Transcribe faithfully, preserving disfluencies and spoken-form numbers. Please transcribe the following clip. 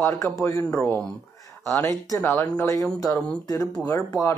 பார்க்கப் போகின்றோம். அனைத்து நலன்களையும் தரும் திருப்புகழ் பாடல்.